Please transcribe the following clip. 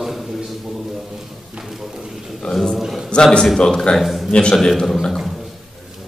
Závisí to od krajiny, nie všade je to rovnako.